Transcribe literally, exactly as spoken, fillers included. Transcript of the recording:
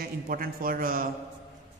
Important for.